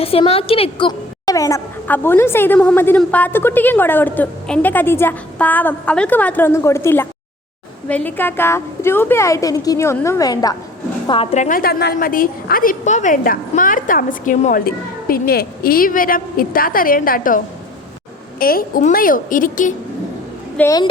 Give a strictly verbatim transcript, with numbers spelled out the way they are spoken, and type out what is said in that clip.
രഹസ്യമാക്കി വെക്കും. വേണം. അബൂനും സെയ്ദ് മുഹമ്മദിനും പാത്തുക്കുട്ടിക്കും കൊട കൊടുത്തു. എന്റെ ഖദീജ പാവം, അവൾക്ക് മാത്രം ഒന്നും കൊടുത്തില്ല. വെല്ലിക്കാക്ക, രൂപയായിട്ട് എനിക്കിനി ഒന്നും വേണ്ട. പാത്രങ്ങൾ തന്നാൽ മതി. അതിപ്പോ വേണ്ട, മാറി താമസിക്കും മോൾഡി. പിന്നെ ഈ വിവരം ഇത്താത്തറിയണ്ടാട്ടോ. ഏ ഉമ്മയോ, ഇരിക്ക്. വേണ്ട.